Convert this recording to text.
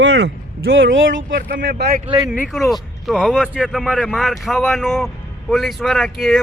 પણ જો રોડ ઉપર તમે બાઇક લઈને નીકળો તો અવશ્ય તમારે માર ખાવાનો, પોલીસવાળા કે.